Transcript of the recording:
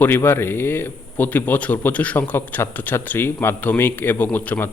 পরিবারে প্রতি বছর প্রচুর সংখ্যক ছাত্রছাত্রী মাধ্যমিক এবং উচ্চ।